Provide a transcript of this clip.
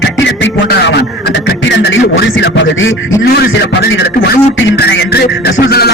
கட்டிடத்தை போன்றதாவான். அந்த கட்டிடங்களில் ஒரு சில பகுதி இன்னொரு சில பகுதிகளுக்கு வலுவூட்டுகின்றன என்று ரசூல்.